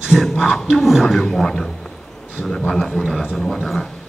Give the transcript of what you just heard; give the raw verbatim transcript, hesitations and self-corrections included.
C'est partout dans le monde. Ce n'est pas la faute d'Alassane Ouattara.